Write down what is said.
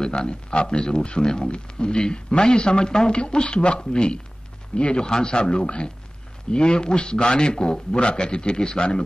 गाने आपने जरूर सुने होंगे। जी। मैं ये समझता हूं कि उस वक्त भी ये जो खान साहब लोग हैं, ये उस गाने को बुरा कहते थे कि इस गाने में।